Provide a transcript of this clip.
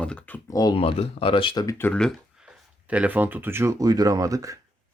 Olmadı. Araçta bir türlü telefon tutucu uyduramadık.